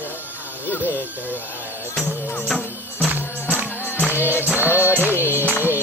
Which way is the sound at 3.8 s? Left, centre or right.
Left.